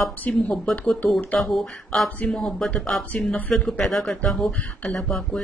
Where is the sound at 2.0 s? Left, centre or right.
Left.